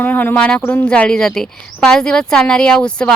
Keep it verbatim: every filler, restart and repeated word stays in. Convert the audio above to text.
म्हणून हनुमानाकडून जाळली जाते. पाच दिवस चालणाऱ्या या उत्सवात.